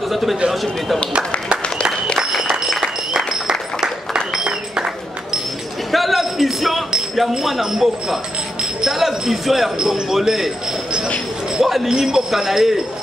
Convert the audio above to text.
Toza tobetela chef d'État maboko. Tala vision ya mwana mboka, tala vision ya Congolais oyo alingi mboka na ye.